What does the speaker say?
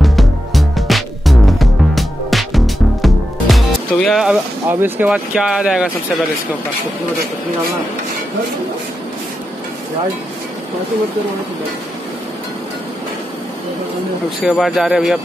तो भैया अब इसके बाद क्या आ जाएगा सबसे पहले इसके ऊपर? चटनी डालना, प्याज। उसके बाद जा रहे हैं भैया।